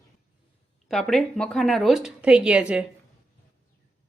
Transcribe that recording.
તો આપણે મખાના રોસ્ટ થઈ ગયા છે.